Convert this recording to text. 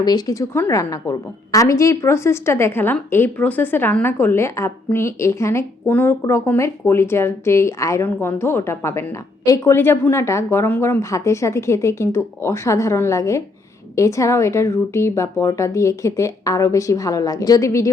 বেশ কিছুক্ষণ রান্না করব। আমি যেই প্রসেসটা দেখালাম এই প্রসেসে রান্না করলে আপনি এখানে কোনো রকমের কলিজার যেই আয়রন গন্ধ ওটা পাবেন না। এই কলিজা ভুনাটা গরম গরম ভাতের সাথে খেতে কিন্তু অসাধারণ লাগে। এছাড়াও এটা রুটি বা পরোটা দিয়ে খেতে আরও বেশি ভালো লাগে। যদি ভিডিও